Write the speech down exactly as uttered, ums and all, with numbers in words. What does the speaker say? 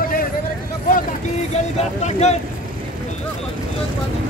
ও কাকি গেলি।